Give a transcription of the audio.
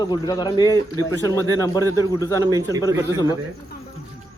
गुड्डूला करा. मी डिप्रेशनमध्ये नंबर देतो गुड्डूचा आणि मेन्शन पण करतो समोर.